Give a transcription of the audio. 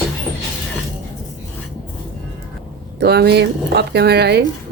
তো আমি অফ ক্যামেরায়।